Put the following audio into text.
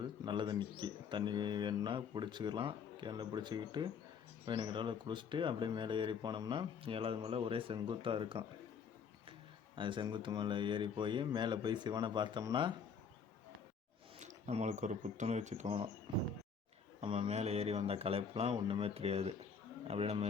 நல்ல தண்ணிக்கு தண்ணி வேணும்னா பிடிச்சிக்கலாம். கேனில் பிடிச்சிக்கிட்டு வேணுங்கிற அளவு குளிச்சுட்டு அப்படியே மேலே ஏறி போனோம்னா ஏழாவது மலை ஒரே செங்குத்தாக இருக்கும். அது செங்குத்து மலை ஏறி போய் மேலே போய் சிவனை பார்த்தோம்னா நம்மளுக்கு ஒரு புத்துணர்ச்சி தோணும். நம்ம மேலே ஏறி வந்த களைப்புலாம் ஒன்றுமே தெரியாது. அப்படியே நம்ம.